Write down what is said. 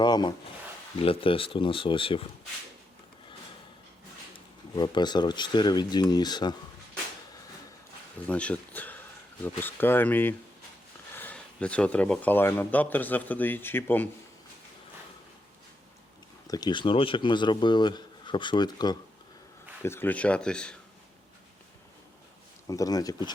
Програма для тесту насосів. ВП-44 від Дениса. Значить, запускаємо її. Для цього треба K-Line адаптер з FTDI чіпом. Такий шнурочок ми зробили, щоб швидко підключатись. В інтернеті куча.